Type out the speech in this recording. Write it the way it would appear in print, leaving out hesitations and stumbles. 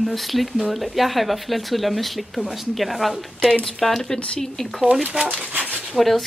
Noget slik med. Eller jeg har i hvert fald altid lommeslik på mig sådan generelt. Dagens børnebenzin, en corny bar. What else?